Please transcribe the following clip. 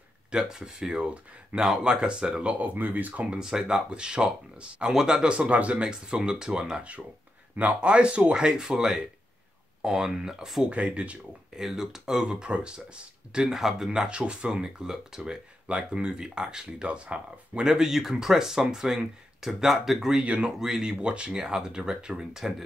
Depth of field. Now, like I said, a lot of movies compensate that with sharpness. And what that does sometimes, it makes the film look too unnatural. Now, I saw Hateful Eight on 4K digital. It looked overprocessed. Didn't have the natural filmic look to it like the movie actually does have. Whenever you compress something to that degree, you're not really watching it how the director intended.